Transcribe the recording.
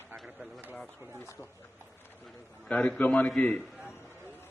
కార్యక్రమానికి.